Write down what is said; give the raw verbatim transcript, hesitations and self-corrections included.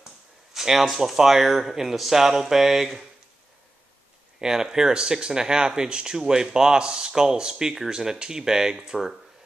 Amplifier in the saddlebag, and a pair of six and a half inch two-way Boss Skull speakers in a tea bag for